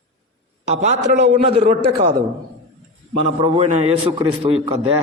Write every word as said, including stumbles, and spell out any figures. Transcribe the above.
ఆ పాత్రలో ఉన్నది రొట్టె కాదు, మన ప్రభు అయిన యేసుక్రీస్తు యొక్క దేహ.